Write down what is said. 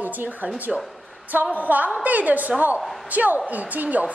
已经很久，从黄帝的时候就已经有。